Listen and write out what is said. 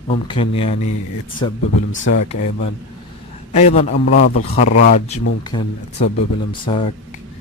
ممكن يعني تسبب الإمساك أيضا. أيضا أمراض الخراج ممكن تسبب الإمساك.